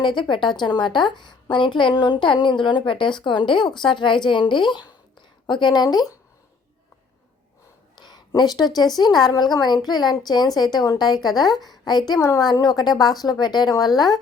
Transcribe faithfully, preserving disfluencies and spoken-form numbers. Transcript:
అయితే పెట్టవచ్చు అనమాట. మన ఇంట్లో ఎన్ని ఉంటే అన్ని ఇందులోనే పెట్టేసుకోండి. ఒకసారి ట్రై చేయండి, ఓకేనండి. నెక్స్ట్ వచ్చేసి నార్మల్గా మన ఇంట్లో ఇలాంటి చైన్స్ అయితే ఉంటాయి కదా, అయితే మనం అన్నీ ఒకటే బాక్స్లో పెట్టేయడం వల్ల.